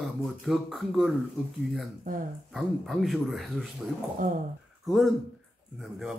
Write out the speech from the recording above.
뭐 더 큰 걸 얻기 위한 방식으로 했을 수도 있고 그거는 내가.